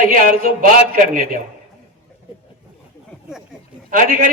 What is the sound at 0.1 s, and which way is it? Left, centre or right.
Speech, right.